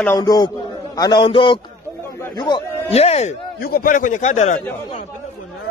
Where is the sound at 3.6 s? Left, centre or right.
Left.